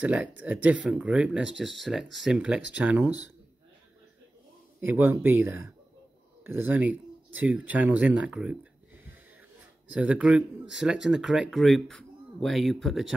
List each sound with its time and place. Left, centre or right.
0.0 s speech: centre
4.7 s speech: centre